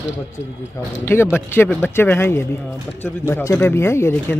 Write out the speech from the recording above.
बच्चे भी दिखा देंगे। ठीक है, बच्चे पे हैं ये भी। हाँ, बच्चे भी दिखा देंगे। बच्चे पे भी है। ये देखिए।